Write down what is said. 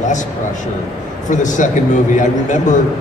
Less pressure for the second movie. I remember.